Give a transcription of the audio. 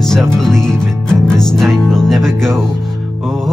Yourself believe it, that this night will never go. Oh.